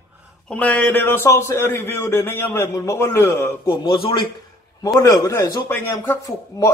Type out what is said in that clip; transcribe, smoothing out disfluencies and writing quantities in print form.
Hôm nay Delta Shop sẽ review đến anh em về một mẫu bật lửa của mùa du lịch. Mẫu bật lửa có thể giúp anh em khắc phục mọi.